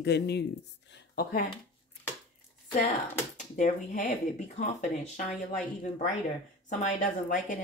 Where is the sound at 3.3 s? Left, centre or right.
Left.